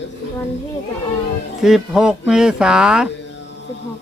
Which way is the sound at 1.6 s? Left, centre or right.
Centre.